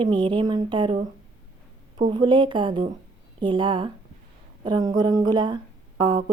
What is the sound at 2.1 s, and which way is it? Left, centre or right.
Speech, centre.